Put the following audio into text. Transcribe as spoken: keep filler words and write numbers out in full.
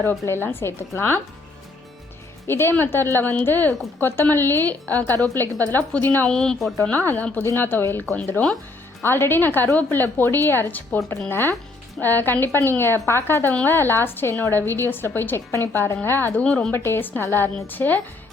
கருவேப்பிலையெல்லாம் சேர்த்துக்கலாம். இதே மெத்தடில் வந்து கொத்தமல்லி கருவேப்பிலைக்கு பதிலாக புதினாவும் போட்டோன்னா அதான் புதினா துவையலுக்கு வந்துடும். ஆல்ரெடி நான் கருவேப்பிலை பொடியை அரைச்சி போட்டிருந்தேன். கண்டிப்பாக நீங்கள் பார்க்காதவங்க லாஸ்ட் என்னோடய வீடியோஸில் போய் செக் பண்ணி பாருங்கள். அதுவும் ரொம்ப டேஸ்ட் நல்லா இருந்துச்சு.